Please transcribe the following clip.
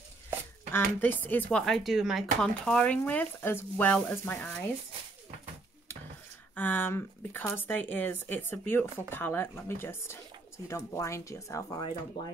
And this is what I do my contouring with, as well as my eyes. Because it's a beautiful palette. Let me just, so you don't blind yourself, or I don't blind.